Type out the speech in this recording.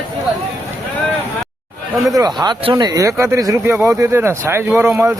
તો મિત્રો, 731 રૂપિયા ભાવ થયો છે ને સાઈઝ વાળો માલ.